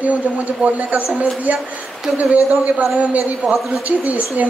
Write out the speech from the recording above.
हूँ जो मुझे बोलने का समय दिया, क्योंकि वेदों के बारे में मेरी बहुत रुचि थी, इसलिए।